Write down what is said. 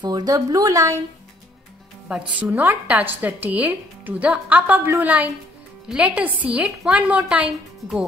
The blue line. But do not touch the tail to the upper blue line. Let us see it one more time. Go.